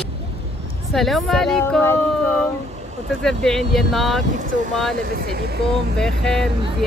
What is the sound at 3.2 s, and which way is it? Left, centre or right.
Speech, centre.